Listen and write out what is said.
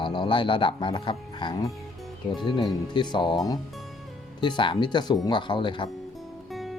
เราไล่ระดับมานะครับ หางตัวที่ 1 ที่ 2 ที่ 3 นี่จะสูงกว่าเขาเลยครับ